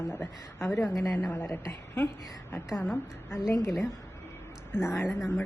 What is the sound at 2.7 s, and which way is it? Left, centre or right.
Speech, centre.